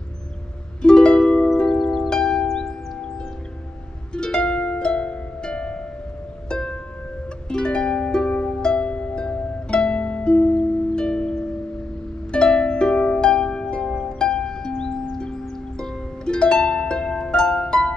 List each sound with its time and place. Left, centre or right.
0.8 s music: centre
4.1 s harp: centre
6.5 s music: centre
12.3 s harp: centre
13.3 s music: centre
15.8 s harp: centre